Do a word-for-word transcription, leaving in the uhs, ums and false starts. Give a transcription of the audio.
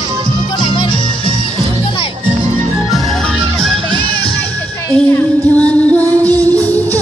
Em theo anh qua những.